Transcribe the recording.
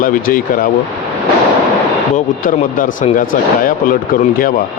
विजयी करावं व उत्तर मतदारसंघाचा कायापलट करून घ्यावा.